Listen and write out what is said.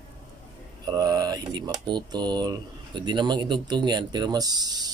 Para hindi maputol. Pwede namang idugtong yan, pero mas